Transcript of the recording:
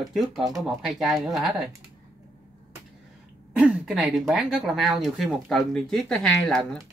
Trước còn có một hai chai nữa là hết rồi. Cái này Điền bán rất là mau, nhiều khi một tuần Điền chiết tới 2 lần.